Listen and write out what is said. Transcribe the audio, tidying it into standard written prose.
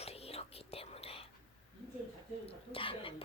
잃었기 때문에 다음에.